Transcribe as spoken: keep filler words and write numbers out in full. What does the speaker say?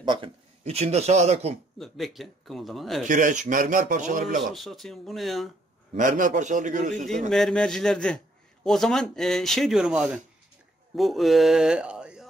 Bakın içinde sağda kum. Dur bekle, kımıldama. Evet. Kireç, mermer parçaları bile var. Anasını satayım, bu ne ya? Mermer parçaları görüyorsunuz değil Bu bildiğin mi? mermercilerde. O zaman e, şey diyorum abi. Bu e,